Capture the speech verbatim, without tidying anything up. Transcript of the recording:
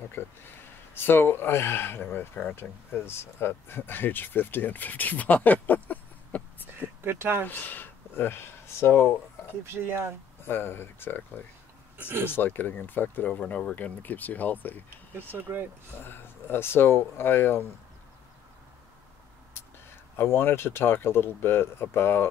Okay. So, I, anyway, parenting is at age fifty and fifty-five. Good times. Uh, so, Keeps you young. Uh, exactly. It's just like getting infected over and over again. It keeps you healthy. It's so great. Uh, so I um, I wanted to talk a little bit about.